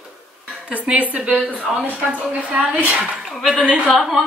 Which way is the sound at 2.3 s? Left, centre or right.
Right.